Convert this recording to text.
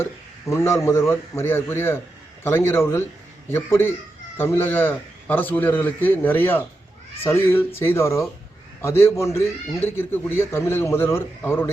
முன்னாள் முதல்வர் மரியாதைக்குரிய கலைஞர் அவர்கள் எப்படி தமிழக அரசு ஊழியர்களுக்கு நிறையா சலுகைகள் செய்தாரோ, அதே போன்று இன்றைக்கு இருக்கக்கூடிய தமிழக முதல்வர் அவருடைய.